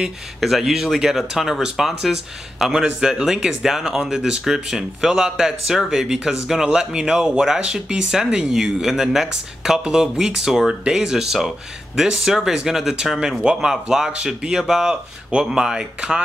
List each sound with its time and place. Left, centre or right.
0.4 s speech: centre